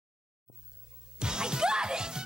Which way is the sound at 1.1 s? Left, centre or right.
Right.